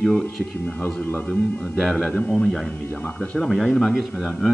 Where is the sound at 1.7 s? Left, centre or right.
Centre.